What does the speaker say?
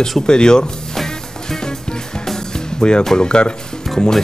Superior voy a colocar como una